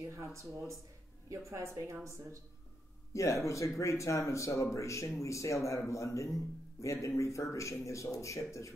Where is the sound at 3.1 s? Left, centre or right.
Left.